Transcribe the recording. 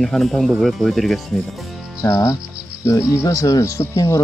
하는 방법을 보여드리겠습니다. 자, 이것을 수평으로.